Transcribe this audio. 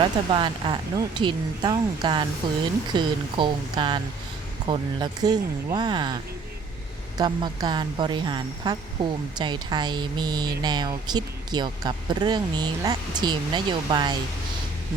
รัฐบาลอนุทินต้องการฟื้นคืนโครงการคนละครึ่งว่า กรรมการบริหารพรรคภูมิใจไทยมีแนวคิดเกี่ยวกับเรื่องนี้และทีมนโยบาย